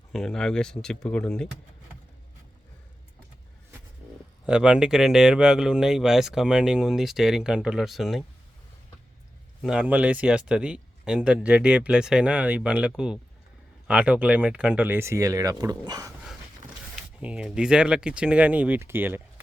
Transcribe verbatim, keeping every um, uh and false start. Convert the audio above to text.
Navigation chip కూడా ఉంది. ఆ బండికి రెండు ఎయిర్ బ్యాగులు ఉన్నాయి, వాయిస్ కమాండింగ్ ఉంది, స్టీరింగ్ కంట్రోలర్స్ ఉన్నాయి. నార్మల్ ఏసీ వస్తుంది. ఎంత జెడ్డీఐ ప్లస్ అయినా ఈ బండ్లకు auto climate control AC ఇవ్వలేడు. అప్పుడు ఈ డిజైర్లకు ఇచ్చిండు కానీ వీటికి ఇవ్వలే.